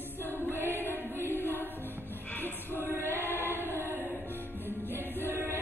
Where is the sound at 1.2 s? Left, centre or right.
Left.